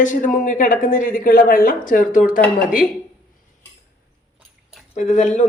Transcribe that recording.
ഇത് മുങ്ങി കിടക്കുന്ന രീതിക്കുള്ള വെള്ളം ചേർത്ത് കൊടുത്താൽ മതി. ഇതെല്ലാം.